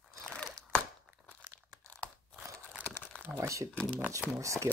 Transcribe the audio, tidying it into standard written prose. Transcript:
Oh, I should be much more skilled.